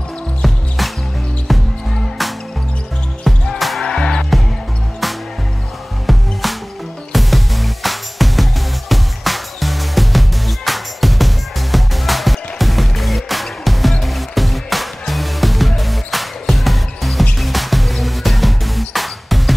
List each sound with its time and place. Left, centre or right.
0.4 s music: centre
3.3 s music: centre
3.8 s music: centre
6.1 s music: centre